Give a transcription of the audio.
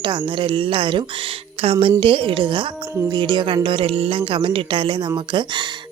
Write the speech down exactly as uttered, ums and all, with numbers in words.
അന്നേരം എല്ലാവരും കമൻറ്റ് ഇടുക. വീഡിയോ കണ്ടവരെല്ലാം കമൻറ്റ് ഇട്ടാലേ നമുക്ക്.